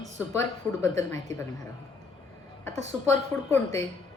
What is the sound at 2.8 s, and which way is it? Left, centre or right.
Speech, right.